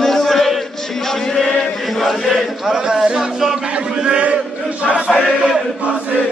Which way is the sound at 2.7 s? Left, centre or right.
Centre.